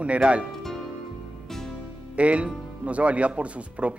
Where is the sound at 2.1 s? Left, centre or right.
Right.